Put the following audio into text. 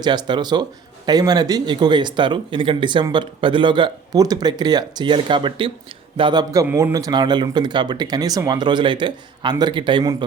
చేస్తారు. So time అనేది ఎక్కువగా ఇస్తారు. ఎందుకంటే డిసెంబర్ 10లోగా పూర్తి ప్రక్రియ చేయాలి కాబట్టి దాదాపుగా 3 నుంచి 4 నెలలు ఉంటుంది కాబట్టి కనీసం 100 రోజులు అయితే అందరికీ టైం ఉంటుంది.